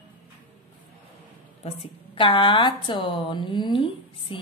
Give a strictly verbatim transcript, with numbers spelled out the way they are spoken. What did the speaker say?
પછી કાચની.